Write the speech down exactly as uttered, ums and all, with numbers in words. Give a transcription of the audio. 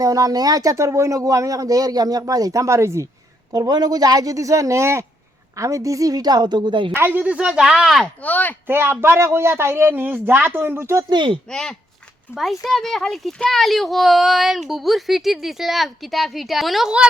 না নে। আচ্ছা, তোর বই নগু আমি এখন যাই আর কি, আমি একবার যাইতাম পারইছি। তোর বই নগু যাই যদি নে, আমি দিছি ফিটা হতো গুতাই যাই যদি যায়। ওই। তে আব্বারে কইয়া তাইরে নিস যা তুই, বুঝছত নি? ভাই সাহেব, খালি কিতা আলি কোন বুবুর ফিটি দিছিলা, কিতা ফিটা মনে কয়।